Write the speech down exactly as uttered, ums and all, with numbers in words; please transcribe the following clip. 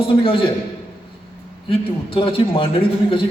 तुम्ही कशी आहे की ती उत्तराची मांडणी तुम्ही कशी.